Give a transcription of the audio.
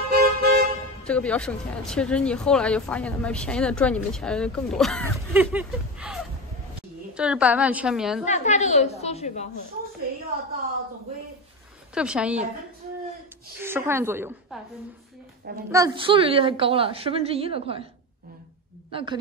这个比较省钱，其实你后来就发现了，买便宜的赚你们钱更多。这是100万全棉。那它这个缩水吧会？缩水要到总归这便宜， 7%。 10块钱左右。 7%。那缩水率还高了，1/10了快。那肯定。